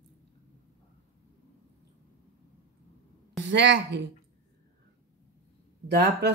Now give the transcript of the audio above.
R. Dá para